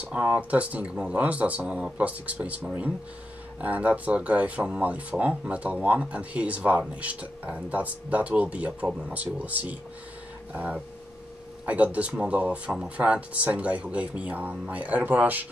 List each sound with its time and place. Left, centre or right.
0.0 s speech: centre